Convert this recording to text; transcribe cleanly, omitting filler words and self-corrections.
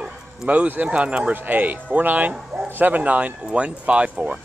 Moe's impound number is A4979154.